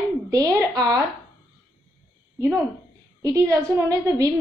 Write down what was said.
There are, you know, it is also known as the Wim.